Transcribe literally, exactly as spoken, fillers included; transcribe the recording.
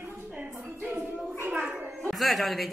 这家里的。